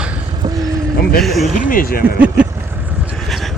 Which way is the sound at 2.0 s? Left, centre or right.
Right.